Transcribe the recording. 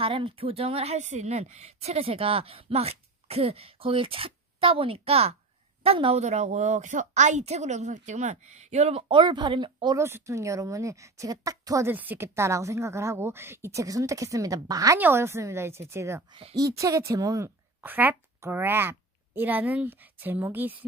발음 교정을 할 수 있는 책을 제가 막 거길 찾다 보니까 딱 나오더라고요. 그래서 아, 이 책으로 영상 찍으면 여러분 얼 발음이 어려우셨던 여러분이 제가 딱 도와드릴 수 있겠다라고 생각을 하고 이 책을 선택했습니다. 많이 어렵습니다. 이 책 지금. 이 책의 제목은 Crap Grab 이라는 제목이 있습니다.